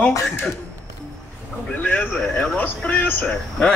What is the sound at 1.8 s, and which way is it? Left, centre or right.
Speech, centre.